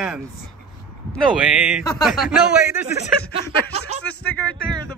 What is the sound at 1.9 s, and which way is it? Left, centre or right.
Speech, centre.